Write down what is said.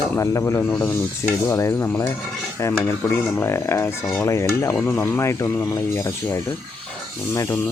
നല്ലപോലെ ഒന്നുകൂടെ ഒന്ന് മിക്സ് ചെയ്തു. അതായത് നമ്മളെ മഞ്ഞൾപ്പൊടിയും നമ്മളെ സവോളയും എല്ലാം ഒന്ന് നന്നായിട്ടൊന്ന് നമ്മളെ ഈ ഇറച്ചിയുമായിട്ട് നന്നായിട്ടൊന്ന്.